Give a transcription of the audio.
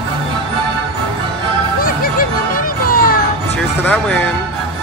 Look, you're getting your money back. Cheers to that win.